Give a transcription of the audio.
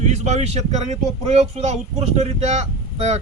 20-22 शेतकऱ्यांनी तो प्रयोग सुद्धा उत्कृष्टरित्या.